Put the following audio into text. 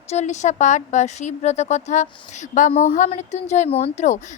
চল্লিশা পাঠ বা শিবব্রত কথা বা মহামৃত্যুঞ্জয় মন্ত্র।